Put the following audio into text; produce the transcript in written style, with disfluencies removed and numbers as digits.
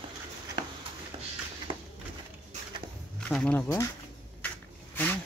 Ha, mana bu. Qani.